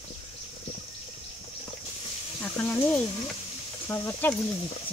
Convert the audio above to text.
এখন আমি এই শরবতটা গুলিয়ে দিচ্ছি।